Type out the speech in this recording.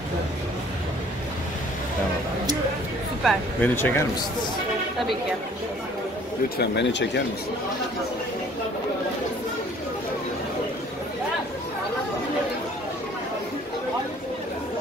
Tamam. Süper. Beni çeker misiniz? Tabii ki. Lütfen beni çeker misin?